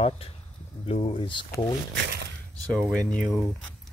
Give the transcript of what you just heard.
Hot, blue is cold. So when you